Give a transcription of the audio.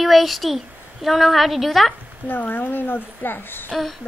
WASD. You don't know how to do that? No, I only know the flash.